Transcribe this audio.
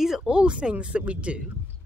These are all things that we do.